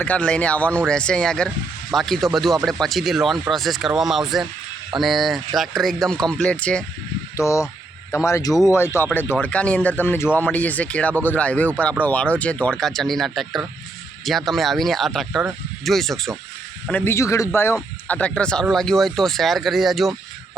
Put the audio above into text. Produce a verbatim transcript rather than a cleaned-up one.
Card લઈને આવવાનું રહેશે અહીંયા આગળ. બાકી તો બધું આપણે પછીથી લોન પ્રોસેસ કરવામાં આવશે અને ટ્રેક્ટર એકદમ કમ્પ્લીટ છે. તો તમારે જોવું હોય તો આપણે ધોળકાની અંદર તમને જોવા મળી જશે. ખેડા બગોદરા હાઈવે ઉપર આપણો વાડો છે, ધોળકા ચંડીના ટ્રેક્ટર, જ્યાં તમે આવીને આ ટ્રેક્ટર જોઈ શકશો. અને બીજું ખેડૂત ભાઈઓ, આ ટ્રેક્ટર સારું લાગ્યું હોય તો શેર કરી દેજો.